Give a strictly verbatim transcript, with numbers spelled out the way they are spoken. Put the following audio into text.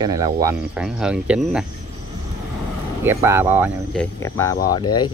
Cái này là hoành khoảng hơn chín nè, ghép ba bo nha anh chị, ghép ba bo đế.